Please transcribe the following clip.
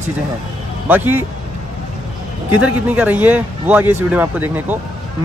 चीज़ें हैं। बाकी किधर कितनी क्या रही है वो आगे इस वीडियो में आपको देखने को।